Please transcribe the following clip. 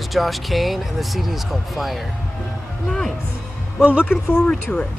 Josh Kane, and the CD is called Fire. Nice. Well, looking forward to it.